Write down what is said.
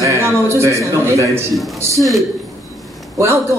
你知道吗？我就是想弄在一起。是，我要跟。